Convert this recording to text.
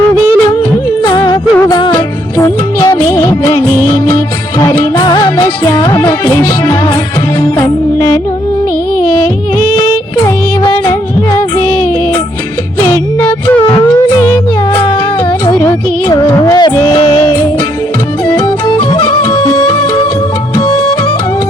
പൂവിലും നാകുവാൻ പുണ്യമേകണേ നീ ഹരിനാമ ശ്യാമ കൃഷ്ണ. കണ്ണനുണ്ണിയേ കൈവണങ്ങവേ വെണ്ണ പോലെ ഞാനൊരുകിയോരേ.